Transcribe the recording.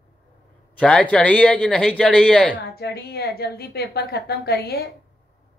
चाय चढ़ी है कि नहीं चढ़ी है? हाँ चढ़ी है, जल्दी पेपर खत्म करिए।